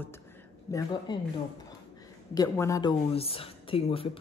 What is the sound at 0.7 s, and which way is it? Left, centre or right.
Speech, centre.